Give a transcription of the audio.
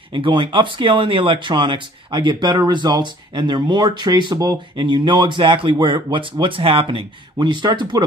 And going upscale in the electronics, I get better results, and they're more traceable, and you know exactly what's happening. When you start to put a